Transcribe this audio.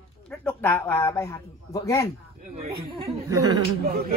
Rất độc đáo bài hát Vợ Ghen.